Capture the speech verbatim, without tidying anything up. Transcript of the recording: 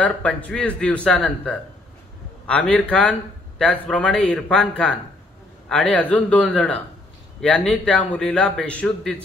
पंचवीस दिवसानंतर आमिर खान, त्याचप्रमाणे इरफान खान आणि अजून दोन जण यांनी त्या मुलीला बेशुद्धीचं.